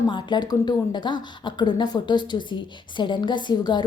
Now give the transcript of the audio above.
మాట్లాడుకుంటూ ఉండగా అక్కడున్న ఫొటోస్ చూసి సడన్గా శివ్ గారు.